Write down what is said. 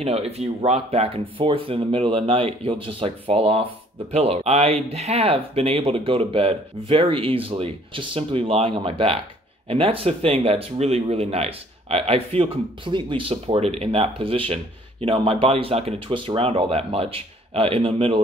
You know, if you rock back and forth in the middle of the night, you'll just like fall off the pillow. I have been able to go to bed very easily, just simply lying on my back. And that's the thing that's really, really nice. I feel completely supported in that position. You know, my body's not going to twist around all that much in the middle